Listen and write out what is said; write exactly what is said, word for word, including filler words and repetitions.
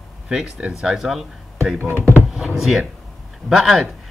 Fixed incisal table. زين، بعد.